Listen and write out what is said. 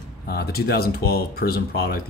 The 2012 Prizm product,